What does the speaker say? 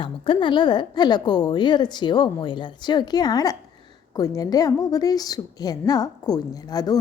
നമുക്ക് നല്ലത് വല്ല കോഴിയിറച്ചിയോ മുയലിറച്ചിയോ ഒക്കെയാണ്, കുഞ്ഞന്റെ അമ്മ ഉപദേശിച്ചു. എന്നാൽ കുഞ്ഞനതൊന്നും.